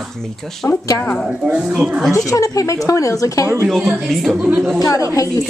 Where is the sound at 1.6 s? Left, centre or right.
Centre.